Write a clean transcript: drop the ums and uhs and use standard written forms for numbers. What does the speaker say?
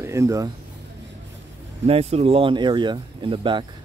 In the nice little lawn area in the back.